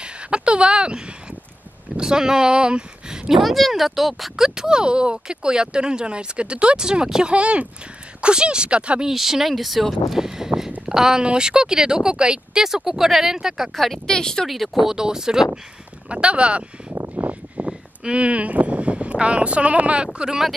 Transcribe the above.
あとは、日本人だとパックツアーを結構やってるんじゃないですか。で、ドイツ人は基本個人しか旅しないんですよ。飛行機でどこか行って、そこからレンタカー借りて一人で行動する。または、そのまま車で。